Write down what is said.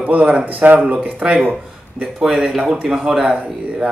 Puedo garantizar lo que extraigo después de las últimas horas y de la